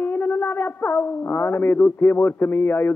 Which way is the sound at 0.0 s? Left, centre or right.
Left.